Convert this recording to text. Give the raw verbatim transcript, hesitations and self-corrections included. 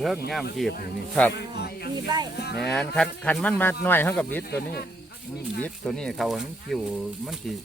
เทิงย่ามจีบนี่นี่ ครับ มีใบ แม่นคันคันมันมาน้อยเขากับบิดตัวนี้อืมบิดตัวนี้เขาให้มันกิ้วมันสิ